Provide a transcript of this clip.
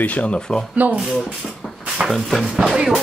On the floor. No. Turn, turn.